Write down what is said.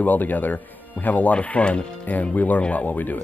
Well together. We have a lot of fun, and we learn a lot while we do it.